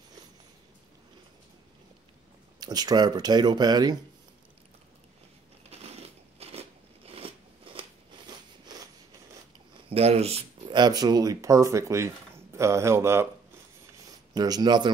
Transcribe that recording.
Let's try our potato patty. That is absolutely perfectly held up. There's nothing